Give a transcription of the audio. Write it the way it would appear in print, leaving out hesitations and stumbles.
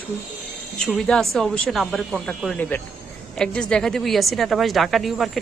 সুবিধা আছে, অবশ্যই নাম্বারে কন্ট্যাক্ট করে নেবেন। অ্যাড্রেস দেখা দেবো, Yasin enterprise, Dhaka new market.